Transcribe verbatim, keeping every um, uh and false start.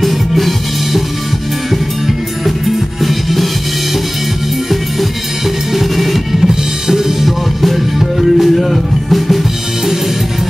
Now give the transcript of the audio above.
Experience.